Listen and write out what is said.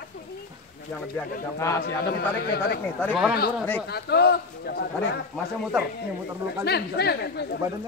Yang lebih agak gampang. Nah, si Adam. Tarik nih, tarik nih, tarik. Tarik. Tarik. Masnya muter. Nih muter dulu kali bisa. Badannya.